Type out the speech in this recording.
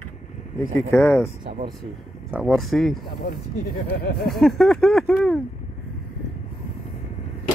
Iki guys, Sak porsi. Sak porsi. Sak porsi.